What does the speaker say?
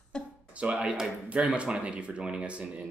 So I very much want to thank you for joining us in